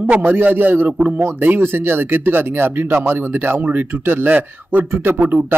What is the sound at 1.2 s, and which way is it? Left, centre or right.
A man's voice, right.